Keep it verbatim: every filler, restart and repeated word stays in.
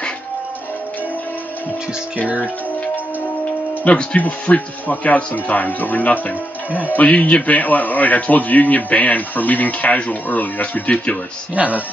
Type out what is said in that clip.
You're too scared. No, because people freak the fuck out sometimes over nothing. Yeah. Like, you can get banned, like, like I told you, you can get banned for leaving casual early. That's ridiculous. Yeah, that's.